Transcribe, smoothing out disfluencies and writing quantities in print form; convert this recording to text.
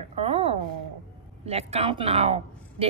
Oh, let's count now.